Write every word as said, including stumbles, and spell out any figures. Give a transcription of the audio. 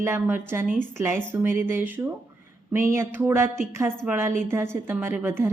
લીલા મરચાંની સ્લાઇસ ઉમેરી દઈશું. મેં અહીંયા થોડા તીખાસવાળા લીધા છે, તમારે વધારે.